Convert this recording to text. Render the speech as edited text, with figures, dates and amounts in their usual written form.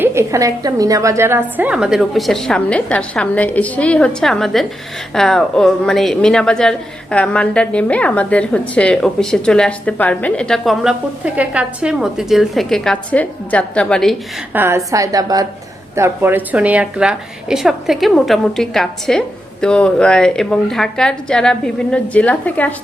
এখানে একটা মিনা বাজার আছে আমাদের অফিসের সামনে, তার সামনে এসেই হচ্ছে আমাদের মানে মিনা বাজার মান্ডা নেমে আমাদের হচ্ছে অফিসে চলে আসতে পারবেন। এটা কমলাপুর থেকে কাছে, মতিঝিল থেকে কাছে, যাত্রাবাড়ি, সায়দাবাদ, তারপরে শনির আখড়া, এসব থেকে মোটামুটি কাছে। তো এবং ঢাকার যারা বিভিন্ন জেলা থেকে আসতে